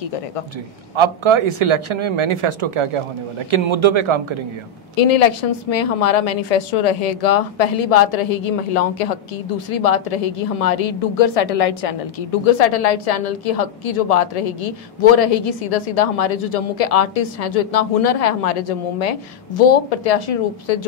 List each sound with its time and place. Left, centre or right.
0.9 s a man's voice: right
4.9 s a woman's voice: left